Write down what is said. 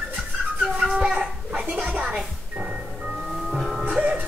There, I think I got it.